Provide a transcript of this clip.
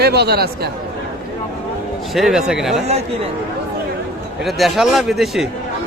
বাজার আজকে সেই বেচা কিনা না? এটা দেশাল না বিদেশি?